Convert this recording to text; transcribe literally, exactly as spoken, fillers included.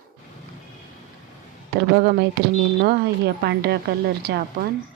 तर बघा मैत्रिणींनो, ह्या पांढऱ्या कलरच्या आपण.